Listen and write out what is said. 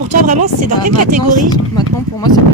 Pour toi, vraiment, c'est dans quelle catégorie? Maintenant, pour moi, c'est